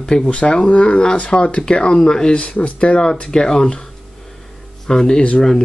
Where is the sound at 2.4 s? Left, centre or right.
Left.